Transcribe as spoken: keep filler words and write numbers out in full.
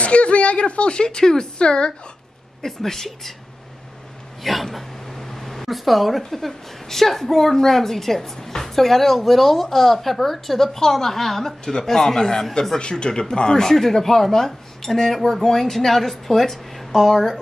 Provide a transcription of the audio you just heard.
Excuse me, I get a full sheet too, sir. It's my sheet. Yum. Phone. Chef Gordon Ramsay tips. So we added a little uh, pepper to the Parma ham. To the Parma ham, the prosciutto di Parma. The prosciutto di Parma. And then we're going to now just put our